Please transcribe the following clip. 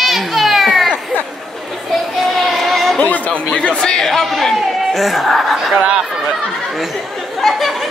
Please tell me we can see it happening. I got half of it.